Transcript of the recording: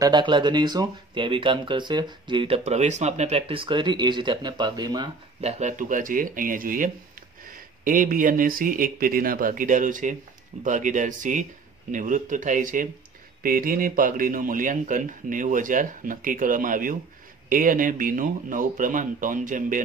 દાખલા ગણીશું ત્યાં બી કામ કરશે. જે રીતે પ્રવેશમાં આપણે પ્રેક્ટિસ કરી એ જ રીતે આપણે પાઘડીમાં દાખલા ટૂંકા જોઈએ. અહીંયા જોઈએ, એ, બી અને સી એક પેઢીના ભાગીદારો છે. ભાગીદાર સી નિવૃત્ત થાય છે. પેઢીની પાઘડીનું મૂલ્યાંકન 90,000 નક્કી કરવામાં આવ્યું. એ અને બીનું નવું પ્રમાણ 3:2.